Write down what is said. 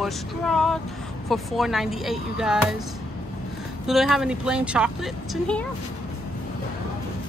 Straws for $4.98, you guys. Do they have any plain chocolates in here?